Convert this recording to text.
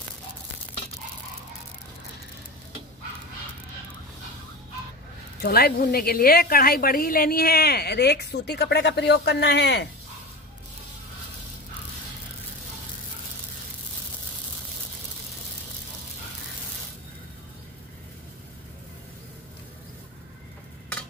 चौलाई भूनने के लिए कढ़ाई बड़ी लेनी है और एक सूती कपड़े का प्रयोग करना है।